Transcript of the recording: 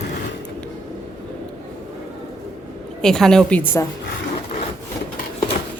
এখানেও পিৎজা।